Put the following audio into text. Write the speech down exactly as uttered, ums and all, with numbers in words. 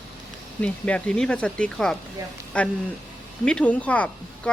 นี่แบบที่มีพลาสติกขอบ อันมีถุงขอบ